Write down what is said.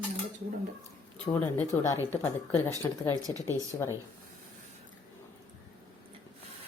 നല്ല ചൂടുണ്ട്. ചൂടുണ്ട്. ചൂടാറിയിട്ട് പതുക്കെ ഒരു കഷ്ണം എടുത്ത് കഴിച്ചിട്ട് ടേസ്റ്റ് പറയും.